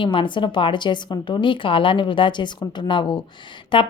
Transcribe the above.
మనసును పాడు చేసుకుంటూ నీ కాలాన్ని వృధా చేసుకుంటున్నావు.